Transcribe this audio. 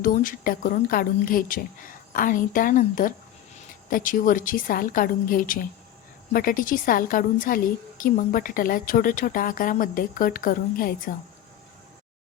2 शिट्ट्या करून काढून घ्यायचे आणि त्यानंतर त्याची वरची साल काढून घ्यायची. बटाट्याची साल काढून झाली की मग बटाट्याला छोट्या छोट्या आकारामध्ये कट करून घ्यायचं.